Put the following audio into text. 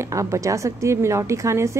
आप बचा सकती है मिलावटी खाने से।